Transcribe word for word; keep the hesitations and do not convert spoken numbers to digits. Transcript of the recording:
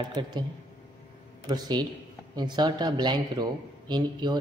करते हैं। Proceed, insert a blank row in your.